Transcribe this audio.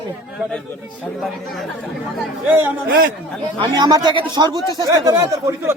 আমি আমার জায়গাতে সর্বোচ্চ চেষ্টা করবো।